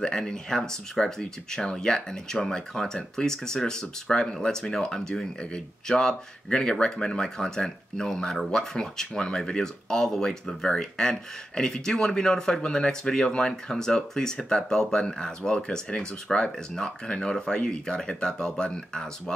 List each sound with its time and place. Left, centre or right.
0.0 s speech: centre